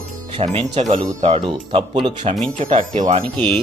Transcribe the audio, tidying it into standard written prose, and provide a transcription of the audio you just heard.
క్షమించగలుగుతాడు. తప్పులు క్షమించుట అట్టివానికి.